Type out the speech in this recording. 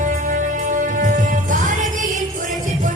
பாரதியின் புரட்சி.